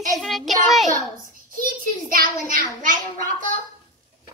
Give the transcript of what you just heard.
Trying to get away. Rocco's. He chooses that one out, right, Rocco?